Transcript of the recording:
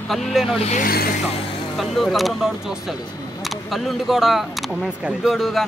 కళ్ళు లేనోడికి చూపిస్తాం, కళ్ళు ఉండేవాడు చూస్తాడు. కళ్ళుండి కూడా గుడ్డోడు.